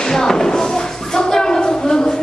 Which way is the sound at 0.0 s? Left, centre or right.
Centre.